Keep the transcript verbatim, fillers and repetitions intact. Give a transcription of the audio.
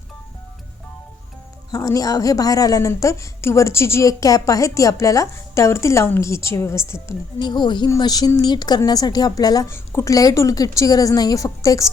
हां, आणि हे बाहेर आल्यानंतर ती वरची जी एक कॅप आहे ती आपल्याला त्यावरती लावून घ्यायची व्यवस्थितपणे. आणि हो, ही मशीन नीट करण्यासाठी आपल्याला कुठल्याही टूलकिटची गरज नाही आहे, फक्त एक.